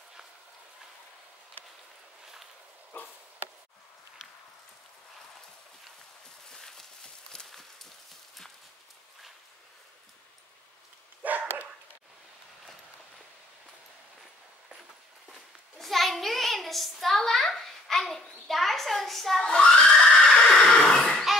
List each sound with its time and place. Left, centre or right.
6.5 s horse: centre
11.2 s dog: right
15.8 s a sound: centre
19.4 s neigh: centre